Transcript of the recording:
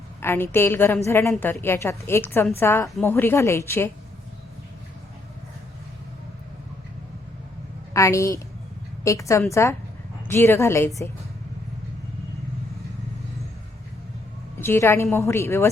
आणि तेल गरम झाल्यानंतर याच्यात 1 चमचा मोहरी घालायची आणि 1 चमचा जिरं घालायचे. जिरं आणि मोहरी व्यवस्थित.